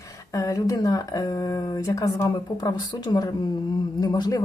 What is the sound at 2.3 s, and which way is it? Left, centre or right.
Speech, left.